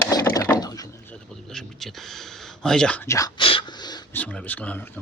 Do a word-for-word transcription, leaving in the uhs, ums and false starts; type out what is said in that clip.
বিচ্ছেদ হয়ে যা যা। বিসমিল্লাহ বিসমিল্লাহ।